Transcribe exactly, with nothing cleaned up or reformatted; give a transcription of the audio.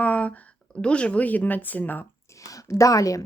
Дуже вигідна ціна. Далі.